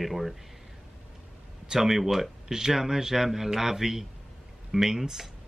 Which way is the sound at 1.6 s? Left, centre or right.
Centre.